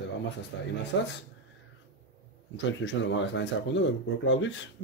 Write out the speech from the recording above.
ამასაც და იმასაც. ჩვენთვის მნიშვნელობა მაგას მაინც არ ქონდა, ვერ ვკლავდით.